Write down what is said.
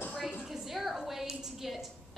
Great, because they're a way to get